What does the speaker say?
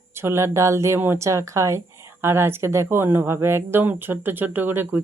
ছোলার ডাল দিয়ে মোচা খাই, আর আজকে দেখো অন্যভাবে একদম ছোট্ট ছোট্ট করে।